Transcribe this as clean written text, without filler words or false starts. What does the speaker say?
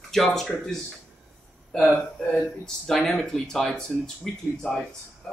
JavaScript is it's dynamically typed and it's weakly typed.